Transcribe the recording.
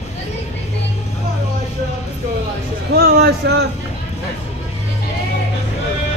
Come on, Elisha. Let's go, Elisha. Come on, Elisha.